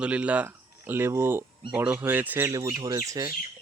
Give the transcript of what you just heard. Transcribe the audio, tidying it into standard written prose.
আলহামদুলিল্লাহ লেবু বড় হয়েছে, লেবু ধরেছে।